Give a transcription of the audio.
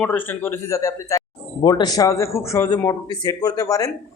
Motor stand করেছি যাতে আপনি বোল্টের সাহায্যে খুব সহজে মোটরটি সেট করতে পারেন।